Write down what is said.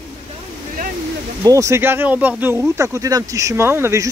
Bon, on s'est garé en bord de route, à côté d'un petit chemin. On avait juste